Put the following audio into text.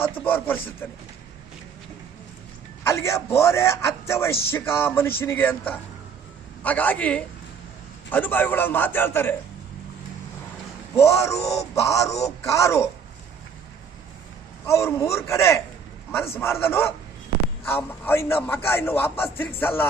10 bore ಕೊರೆಸಿರ್ತಾನೆ. ಅಲ್ಲಿಗೆ ಬೋರೇ ಅತ್ಯವಶ್ಯಕ ಮನುಷ್ಯನಿಗೆ ಅಂತ. ಹಾಗಾಗಿ ಅನುಭವಿಗಳು ಮಾತು ಹೇಳ್ತಾರೆ, ಬೋರು ಬಾರು ಕಾರು ಅವ್ರು ಮೂರು ಕಡೆ ಮನಸ್ಸು ಮಾಡ್ದನು ಇನ್ನ ಮಕ ಇನ್ನು ವಾಪಸ್ ತಿರುಗಿಸಲ್ಲ.